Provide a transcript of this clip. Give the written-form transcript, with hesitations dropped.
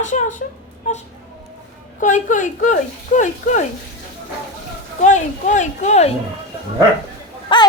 আসো আসো আসো। কই কই কই কই কই কই কই কই?